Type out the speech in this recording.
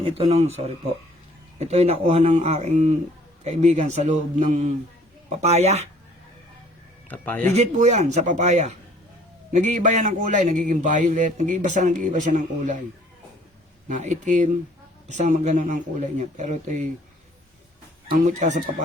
Ito nung, sorry po. Ito ay nakuha ng aking kaibigan sa loob ng papaya. Papaya. Legit po yan, sa papaya. Nag-iiba yan ng kulay, nagiging violet, nag-iiba siya ng kulay. Na itim, basta maganon ang kulay niya. Pero ito'y ang mutya sa papaya.